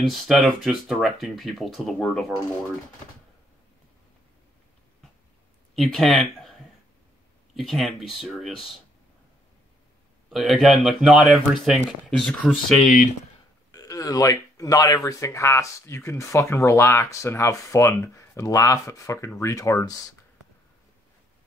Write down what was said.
Instead of just directing people to the word of our Lord. You can't be serious. Like, again, like, not everything is a crusade. Like, not everything has... You can fucking relax and have fun and laugh at fucking retards.